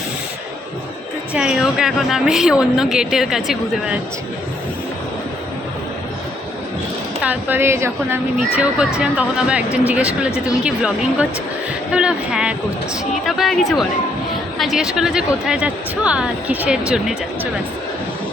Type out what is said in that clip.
তো যাই হোক, এখন আমি অন্য গেটের কাছে ঘুরে বেড়াচ্ছি। তারপরে যখন আমি নিচেও করছিলাম, তখন আবার একজন জিজ্ঞেস করলো যে তুমি কি ব্লগিং করছো? আমি বললাম হ্যাঁ করছি। তারপরে আর কিছু বলে আর জিজ্ঞেস করলো যে কোথায় যাচ্ছ আর কিসের জন্যে যাচ্ছ, ব্যাস।